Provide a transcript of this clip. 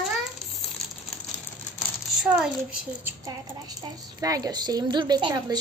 Şöyle bir şey çıktı arkadaşlar. Ver göstereyim. Dur bekle ablacığım.